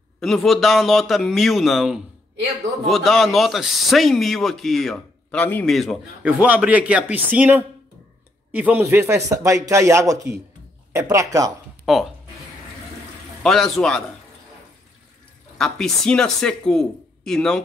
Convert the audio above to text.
Eu não vou dar uma nota 1000, não. Eu dou Vou dar uma nota 100 mil aqui, ó. Pra mim mesmo, ó. Eu vou abrir aqui a piscina e vamos ver se vai cair água aqui. É pra cá, ó. Olha a zoada. A piscina secou e não